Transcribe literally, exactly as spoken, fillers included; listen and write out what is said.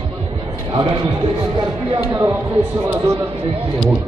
Avec Stéphane Garcia vient de rentrer sur la zone numéro.